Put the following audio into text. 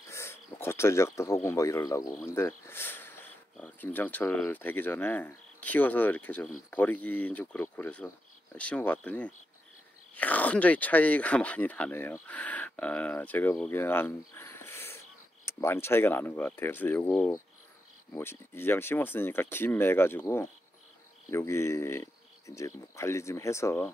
뭐 겉절이작도 하고 막 이러려고. 근데 김장철 되기 전에 키워서 이렇게 좀 버리긴 좀 그렇고 그래서 심어봤더니 현저히 차이가 많이 나네요. 제가 보기에는 한 많이 차이가 나는 것 같아요. 그래서 요거 뭐 이장 심었으니까 김 매 가지고 여기 이제 뭐 관리 좀 해서.